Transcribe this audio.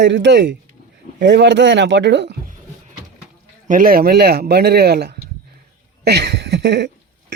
ఇరుగుతుంది, ఏది పడుతుంది నా పట్టుడు. మెల్లగా మెల్లగా బండి రేగాల.